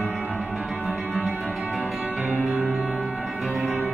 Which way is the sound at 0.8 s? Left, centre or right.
Right.